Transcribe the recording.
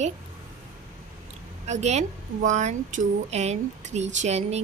Again 1 2 and 3 chain.